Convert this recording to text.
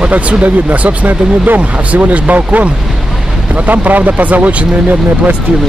Вот отсюда видно. Собственно, это не дом, а всего лишь балкон. Но там, правда, позолоченные медные пластины.